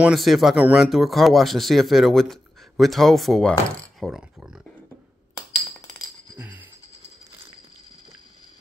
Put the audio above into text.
Want to see if I can run through a car wash and see if it'll withhold for a while. Hold on for a minute.